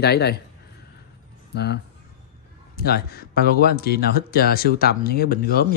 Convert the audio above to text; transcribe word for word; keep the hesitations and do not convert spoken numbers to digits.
Đấy đây. Đó. Rồi bà con cô bác anh chị nào thích uh, sưu tầm những cái bình gốm.